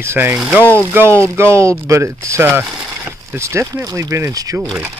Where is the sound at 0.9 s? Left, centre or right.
Right.